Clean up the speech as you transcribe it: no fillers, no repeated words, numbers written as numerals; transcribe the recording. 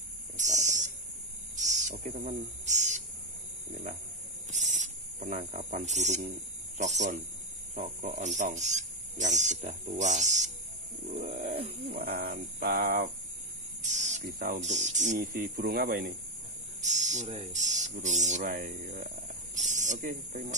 Oke teman, inilah penangkapan burung cogon, soko ontong yang sudah tua. Wah, mantap. Bisa untuk ngisi burung apa ini? Murai. Burung murai. Oke, terima.